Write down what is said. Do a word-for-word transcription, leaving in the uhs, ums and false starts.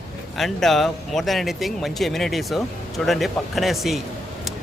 And more than anything మంచి amenities చూడండి, పక్కనే సీ.